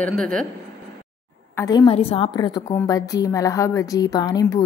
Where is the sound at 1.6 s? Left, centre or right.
Centre.